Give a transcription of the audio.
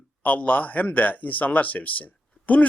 Allah hem de insanlar sevsin. Bunun